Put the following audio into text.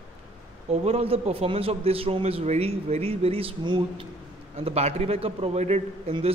Overall, the performance of this ROM is very, very, very smooth, and the battery backup provided in this